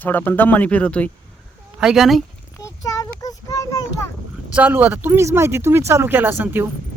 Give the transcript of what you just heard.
थोडा पण दमाने फिरवतोय, आहे का नाही? चालू कसं काय नाही का? चालू आता तुम्हीच माहिती, तुम्हीच चालू केला असेल त्यो.